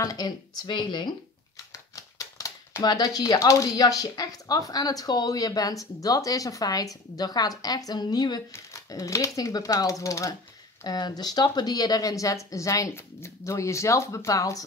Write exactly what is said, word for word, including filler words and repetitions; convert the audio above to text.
In tweeling. Maar dat je je oude jasje echt af aan het gooien bent, dat is een feit. Er gaat echt een nieuwe richting bepaald worden. Uh, de stappen die je daarin zet zijn door jezelf bepaald.